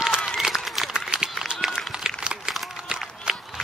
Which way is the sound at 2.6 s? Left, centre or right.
Centre.